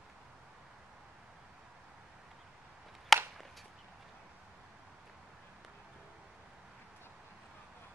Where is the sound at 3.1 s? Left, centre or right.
Centre.